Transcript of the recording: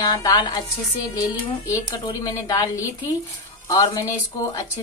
यहाँ दाल अच्छे से ले ली हूँ। एक कटोरी मैंने दाल ली थी और मैंने इसको अच्छे